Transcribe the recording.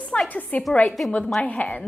Just like to separate them with my hands.